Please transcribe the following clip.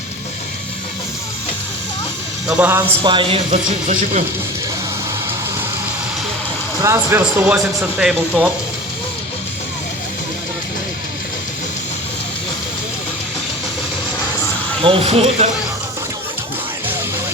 Кабаган спайні зачепив. Трансфер 180 tabletop. No footer.